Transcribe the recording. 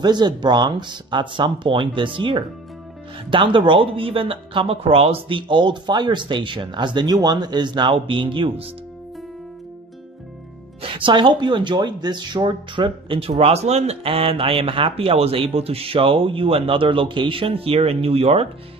Visit Bronx at some point this year. Down the road, we even come across the old fire station, as the new one is now being used. So I hope you enjoyed this short trip into Roslyn, and I am happy I was able to show you another location here in New York.